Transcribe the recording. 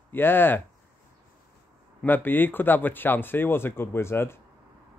Yeah. Maybe he could have a chance. He was a good wizard.